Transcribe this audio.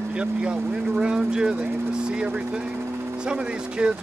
Yep, you got wind around you. They get to see everything. Some of these kids